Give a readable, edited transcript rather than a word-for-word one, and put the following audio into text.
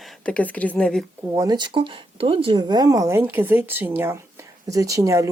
Таке скрізне віконечко. Тут живе маленьке зайченя. Зайченя.